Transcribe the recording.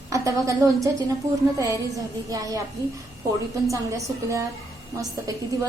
आता बघा, लोणच्याची ना पूर्ण तयारी झालेली आहे आपली. फोडी पण चांगल्या सुकल्यात मस्तपैकी. दिवस.